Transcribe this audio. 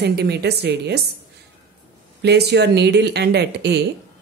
Centimeters radius. Place your needle end at A.